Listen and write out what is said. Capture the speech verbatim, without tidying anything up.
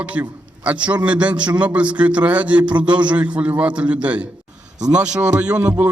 Років, а чорний день Чорнобильської трагедії продовжує хвилювати людей. З нашого району було